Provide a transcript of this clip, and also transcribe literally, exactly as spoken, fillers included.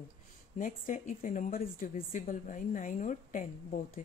Next है if a number is divisible by nine और ten both.